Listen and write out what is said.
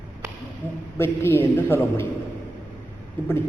வெற்றி என்று சொல்ல முடியும். இப்படி.